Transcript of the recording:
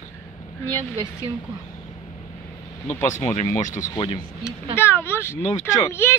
Нет, в гостинку. Ну, посмотрим, может, и сходим. Скидка. Да, может, там ну, чё? Есть.